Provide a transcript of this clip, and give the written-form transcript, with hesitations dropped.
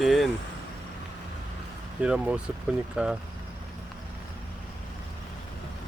이런 모습 보니까.